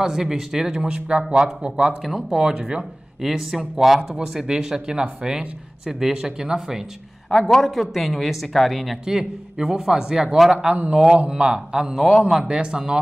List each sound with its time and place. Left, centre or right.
0.0 s speech: centre
2.0 s speech: centre
2.3 s speech: centre
7.2 s speech: centre
9.0 s speech: centre
12.0 s speech: centre
12.4 s speech: centre